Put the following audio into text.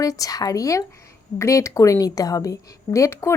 ছাড়িয়ে গ্রেট করে নিতে হবে। গ্রেট করে।